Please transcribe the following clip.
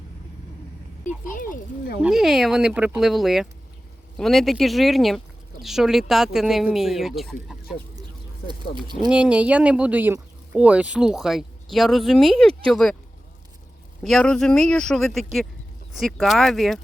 Летели? Ні, вони припливли. Вони такі жирні, що літати не вміють. Зараз все стадо. Ні, ні, я не буду їм. Ой, слухай, я розумію, що ви такі цікаві.